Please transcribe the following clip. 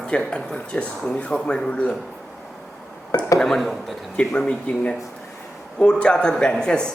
Unconscious ตรงนี้เขาไม่รู้เรื่อง แล้วมัน ลงไปถึง จิตมันมีจริงไง พุทธเจ้าท่านแบ่งแค่